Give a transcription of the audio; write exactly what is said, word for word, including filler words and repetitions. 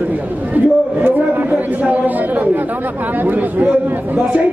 यो एउटा दुईटा दिशाबाट मात्र होइन, यो दसैँ।